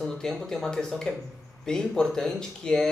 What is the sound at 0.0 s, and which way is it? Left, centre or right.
A man's voice, centre.